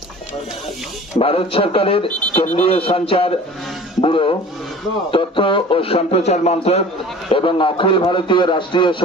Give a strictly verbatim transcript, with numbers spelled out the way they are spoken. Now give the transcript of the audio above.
ভারত সরকারের কেন্দ্রীয় সঞ্চার ব্যুরো, তথ্য ও সম্প্রচার মন্ত্রক এবং অখিল ভারতীয় রাষ্ট্রীয়।